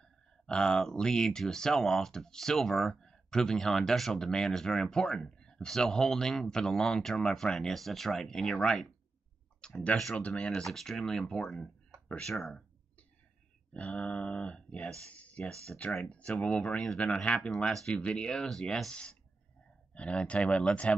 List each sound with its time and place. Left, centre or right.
0.0 s speech: centre
9.6 s clicking: centre
9.9 s speech: centre
13.7 s speech: left
15.5 s speech: centre